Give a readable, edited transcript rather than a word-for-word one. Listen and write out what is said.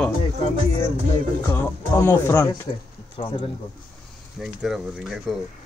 Omo front. Yang tera bo ringya ko.